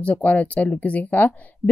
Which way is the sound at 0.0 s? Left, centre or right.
Left.